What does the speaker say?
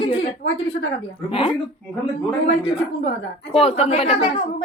3500 টাকা দিয়া। মোবাইল কিনছি 15,000। কো তোর মোবাইলটা?